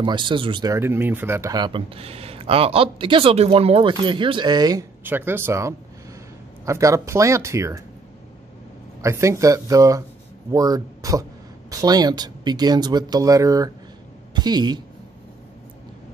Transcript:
My scissors there. I didn't mean for that to happen. I guess I'll do one more with you. Here's A. Check this out. I've got a plant here. I think that the word plant begins with the letter P.